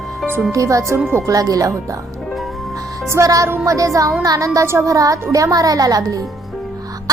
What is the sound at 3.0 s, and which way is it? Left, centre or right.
A woman's voice, right.